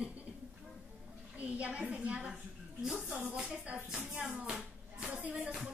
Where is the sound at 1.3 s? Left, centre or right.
Right.